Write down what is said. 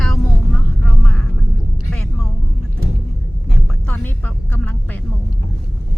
9 โมงเนาะเรามามัน8 โมงมาถึงเนี่ยตอนนี้กำลัง8 โมง